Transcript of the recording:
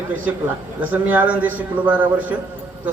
शिकला. जसं मी आळंदी शिकलो 12 वर्ष.